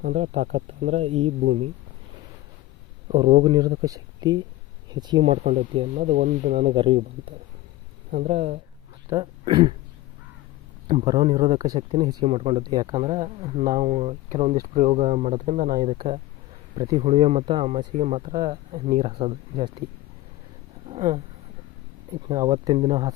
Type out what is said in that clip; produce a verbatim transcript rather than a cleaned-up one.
ಅಂದ್ರೆ ತಾಕತ್ತು ಅಂದ್ರೆ ಈ ಭೂಮಿ ರೋಗ ನಿರೋಧಕ ಶಕ್ತಿ ಹೆಚ್ಚಿಗೆ ಮಾಡ್ಕೊಂಡೈತಿ ಅನ್ನೋದು ಒಂದು ನನಗೆ ಅರಿವು ಬಂತು. ಅಂದ್ರೆ ಮತ್ತು ಬರೋ ನಿರೋಧಕ ಶಕ್ತಿನೂ ಹೆಚ್ಚಿಗೆ ಮಾಡ್ಕೊಂಡೈತಿ. ಯಾಕಂದ್ರೆ ನಾವು ಕೆಲವೊಂದಿಷ್ಟು ಪ್ರಯೋಗ ಮಾಡೋದ್ರಿಂದ ನಾ ಇದಕ್ಕೆ ಪ್ರತಿ ಹುಣ್ಣಿಮೆ ಮತ್ತು ಅಮಾವಾಸ್ಯೆಗೆ ಮಾತ್ರ ನೀರು ಹಾಸೋದು ಜಾಸ್ತಿ. ಅವತ್ತಿನ ದಿನ.